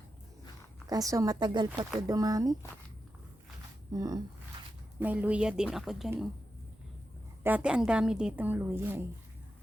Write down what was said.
Kaso matagal pa to dumami. May luya din ako dyan, oh. Dati ang dami ditong luya eh.